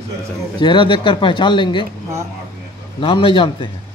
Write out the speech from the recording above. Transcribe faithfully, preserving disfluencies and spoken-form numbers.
चेहरा देखकर पहचान लेंगे? हाँ। नाम नहीं जानते हैं।